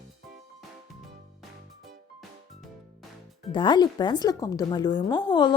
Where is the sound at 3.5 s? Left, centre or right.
Centre.